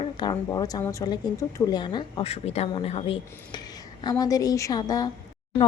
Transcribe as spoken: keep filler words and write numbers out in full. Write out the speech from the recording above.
কারণ বড় চামচ হলে কিন্তু তুলে আনা অসুবিধা মনে হবে। আমাদের এই সাদা।